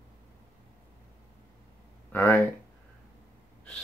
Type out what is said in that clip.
All right.